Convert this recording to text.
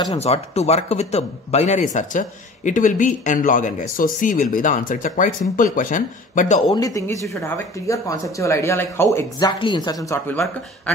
Sort to work with the binary search, it will be nlogn, guys. So C will be the answer. It's a quite simple question, but the only thing is you should have a clear conceptual idea like how exactly insertion sort will work and